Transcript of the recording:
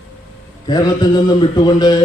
കേരളത്തിൽ നിന്നും വിട്ടുകൊണ്ട്.